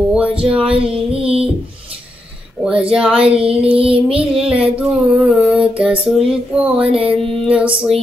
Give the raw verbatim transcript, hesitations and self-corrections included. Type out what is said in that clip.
واجعل لي واجعل لي من لدنك سلطانا نصيرا.